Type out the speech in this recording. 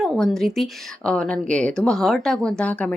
ಒಂದು ರೀತಿ ನನಗೆ ತುಂಬ ಹರ್ಟ್ ಆಗುವಂತಹ ಕಮೆಂಟ್.